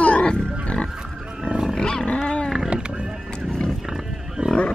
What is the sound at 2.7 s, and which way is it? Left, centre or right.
Music, right.